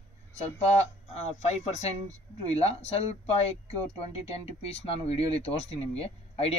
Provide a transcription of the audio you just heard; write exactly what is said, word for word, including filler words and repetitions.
ಸ್ವಲ್ಪ five percent ಇಲ್ಲ, ಸ್ವಲ್ಪ ಎಕ್ twenty ten piece ನಾನು ವಿಡಿಯೋಲಿ ತೋರಿಸ್ತೀನಿ ನಿಮಗೆ ಐಡಿಯಾ.